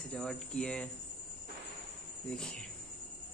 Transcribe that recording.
सजावट की है, देखिए।